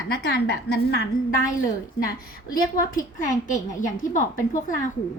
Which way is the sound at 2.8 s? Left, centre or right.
Left.